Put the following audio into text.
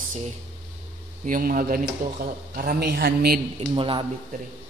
Kasi yung mga ganito, karamihan made in Molave 3.